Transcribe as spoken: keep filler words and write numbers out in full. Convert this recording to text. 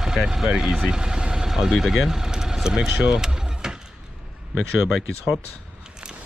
Okay, very easy. I'll do it again. So make sure make sure your bike is hot.